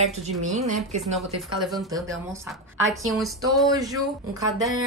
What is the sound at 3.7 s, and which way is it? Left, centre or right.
Speech, centre.